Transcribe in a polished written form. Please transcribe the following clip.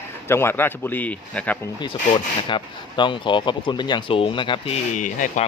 จังหวัดราชบุรีนะครับของคุณพี่สกลนะครับ ต้องขอขอบพระคุณเป็นอย่างสูงนะครับที่ให้ความ